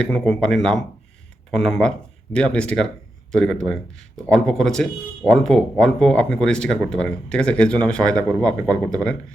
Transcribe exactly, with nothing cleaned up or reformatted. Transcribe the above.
কোনো কোম্পানির নাম, ফোন নাম্বার দিয়ে আপনি স্টিকার তৈরি করতে পারেন। তো অল্প খরচে অল্প অল্প আপনি করে স্টিকার করতে পারেন, ঠিক আছে? এর জন্য আমি সহায়তা করবো, আপনি কল করতে পারেন।